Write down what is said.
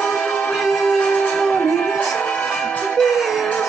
Les jolies leçons.